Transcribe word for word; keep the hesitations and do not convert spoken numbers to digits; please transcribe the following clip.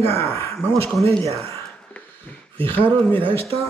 Venga, vamos con ella. Fijaros, mira, esta.